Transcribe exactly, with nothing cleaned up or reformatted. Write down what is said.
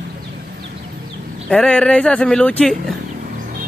Ere, ere na isa, si Milucci.